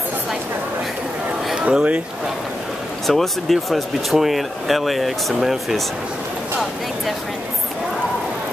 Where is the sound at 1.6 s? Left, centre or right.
Centre.